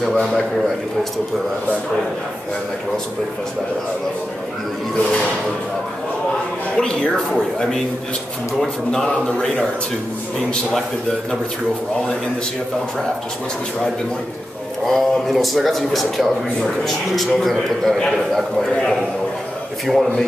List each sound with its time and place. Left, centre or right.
0.0 s speech: centre
6.8 s a man's voice: centre
14.9 s a man's voice: centre
19.9 s speech: centre